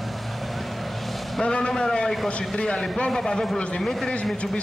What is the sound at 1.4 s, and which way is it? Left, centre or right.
Vehicle, left.